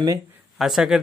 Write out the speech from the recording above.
में। आशा कर।